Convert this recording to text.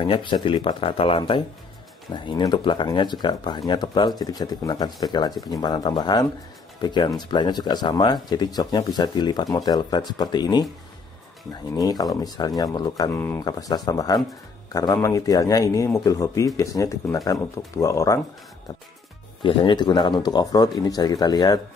Bisa dilipat rata lantai. Nah, ini untuk belakangnya juga bahannya tebal, jadi bisa digunakan sebagai laci penyimpanan tambahan. Bagian sebelahnya juga sama, jadi joknya bisa dilipat model flat seperti ini. Nah, ini kalau misalnya memerlukan kapasitas tambahan, karena memang idealnya ini mobil hobi biasanya digunakan untuk dua orang, biasanya digunakan untuk off-road. Ini bisa kita lihat.